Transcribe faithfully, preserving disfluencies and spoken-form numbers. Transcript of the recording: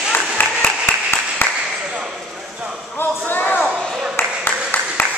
Come on, Sam!